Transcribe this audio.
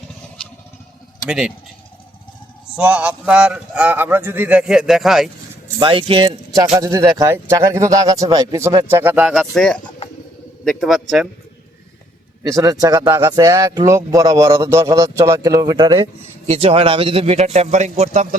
Minute. So আপনার আমরা যদি দেখাই বাইকের চাকা, যদি দেখাই, চাকার কিন্তু দাগ আছে ভাই, পিছনের চাকা দাগ আছে, দেখতে পাচ্ছেন পিছনের চাকা দাগ আছে, এক লোক বরাবর, অর্থাৎ 10,000 চলা কিলোমিটারে কিছু হয় না। আমি যদি মিটার টেম্পারিং করতাম।